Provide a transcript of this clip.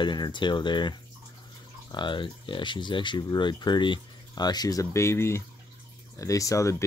In her tail there. Yeah, she's actually really pretty. She's a baby. They sell the